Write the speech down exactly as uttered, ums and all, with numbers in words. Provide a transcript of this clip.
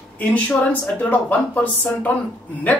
Insurance at the rate of one percent on net.